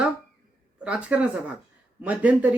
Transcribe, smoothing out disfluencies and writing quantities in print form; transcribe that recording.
राजकारणाचा भाग. मध्यंतरी.